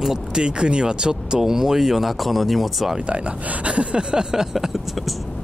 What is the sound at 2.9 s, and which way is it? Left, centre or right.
Speech, right.